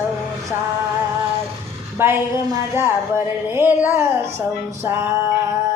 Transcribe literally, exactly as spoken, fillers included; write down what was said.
संसार, बाई ग माझा भरलेला संसार.